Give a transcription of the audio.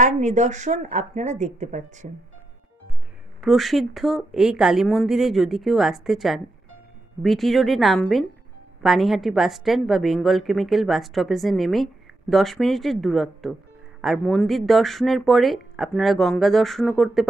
তার নিদর্শন আপনারা দেখতে পাচ্ছেন। প্রসিদ্ধ এই কালী মন্দিরে যদি কেউ আসতে চান, বিটি রোডে নামবেন, পানিহাটি বাস স্ট্যান্ড বা বেঙ্গল কেমিক্যাল বাস স্টপেজে নেমে 10 মিনিটের দূরত্ব। আর মন্দির দর্শনের পরে আপনারা গঙ্গা দর্শনও করতে।